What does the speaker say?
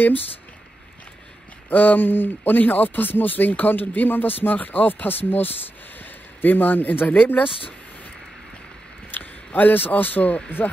Lebens. Und nicht nur aufpassen muss wegen Content, wie man was macht, aufpassen muss, wie man in sein Leben lässt. Alles auch so Sachen.